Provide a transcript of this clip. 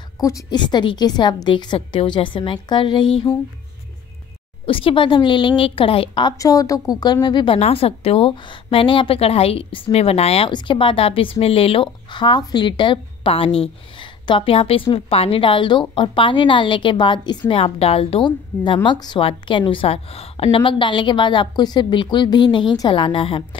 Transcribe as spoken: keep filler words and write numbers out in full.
कुछ इस तरीके से आप देख सकते हो जैसे मैं कर रही हूँ। उसके बाद हम ले लेंगे एक कढ़ाई। आप चाहो तो कुकर में भी बना सकते हो, मैंने यहाँ पे कढ़ाई इसमें बनाया। उसके बाद आप इसमें ले लो हाफ लीटर पानी। तो आप यहाँ पे इसमें पानी डाल दो और पानी डालने के बाद इसमें आप डाल दो नमक स्वाद के अनुसार। और नमक डालने के बाद आपको इसे बिल्कुल भी नहीं चलाना है।